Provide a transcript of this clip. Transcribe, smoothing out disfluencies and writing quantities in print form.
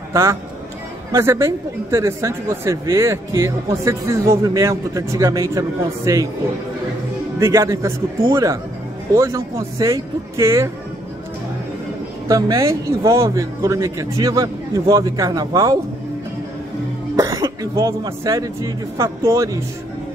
Tá? Mas é bem interessante você ver que o conceito de desenvolvimento, que antigamente era um conceito ligado à infraestrutura, hoje é um conceito que também envolve economia criativa, envolve carnaval, envolve uma série de fatores.